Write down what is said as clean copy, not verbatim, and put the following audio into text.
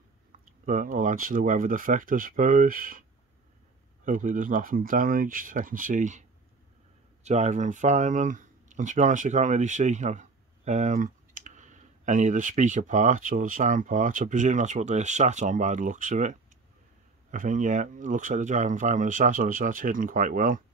But all adds to the weathered effect, I suppose. Hopefully there's nothing damaged. I can see driver and fireman. And to be honest, I can't really see any of the speaker parts or the sound parts. I presume that's what they're sat on by the looks of it. I think, yeah, it looks like the driver and fireman are sat on it, so that's hidden quite well.